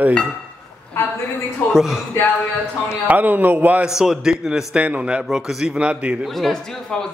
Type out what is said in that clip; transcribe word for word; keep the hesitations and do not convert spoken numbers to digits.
Hey. I've literally told bro, you, Dahlia, Tonio. I don't know why it's so addicting to stand on that, bro, because even I did it. What would you guys do if I was